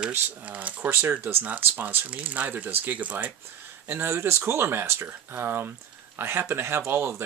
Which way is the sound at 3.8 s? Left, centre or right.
Right.